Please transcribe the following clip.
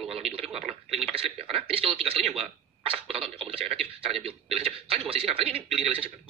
Ngalor ngidul, tapi gue gak pernah really pakai script ya, karena ini skill, tiga skill ini yang gue asah bertahun-tahun ya, komunikasi efektif, caranya build relationship. Kalian juga masih sini, kalian ini building relationship kan.